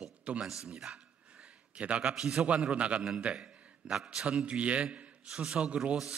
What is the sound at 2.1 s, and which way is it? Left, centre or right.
Speech, centre.